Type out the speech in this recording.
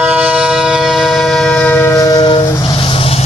(no speech)